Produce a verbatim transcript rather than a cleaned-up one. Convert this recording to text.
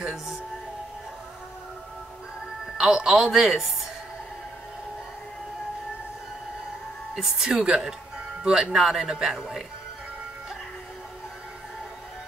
Because all, all this is too good, but not in a bad way.